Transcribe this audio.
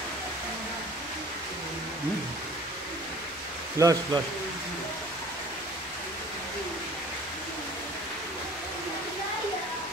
Flash flash.